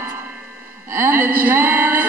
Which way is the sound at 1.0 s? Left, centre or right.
Right.